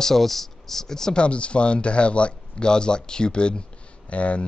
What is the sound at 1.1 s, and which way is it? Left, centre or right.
A man's voice, left.